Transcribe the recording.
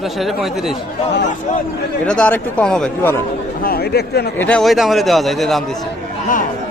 শেষে 35। এটা তো আর একটু কম হবে, কি বলেন? হ্যাঁ, এটা একটু এটা ওই দাম হলে দেওয়া যায় যে দাম দিচ্ছি।